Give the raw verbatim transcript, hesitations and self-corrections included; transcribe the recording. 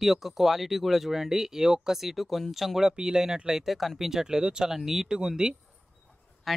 యొక్క క్వాలిటీ కూడా చూడండి, ఏ ఒక్క సీటు కొంచెం కూడా పీల్ అయినట్లయితే కనిపించట్లేదు, చాలా నీట్గా ఉంది. అండ్.